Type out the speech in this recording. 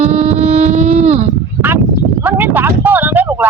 อันมันมีสามตัวนั่นเด้อลูกหล